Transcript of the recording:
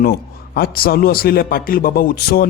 आज चालू असलेल्या पाटील बाबा उत्सवा.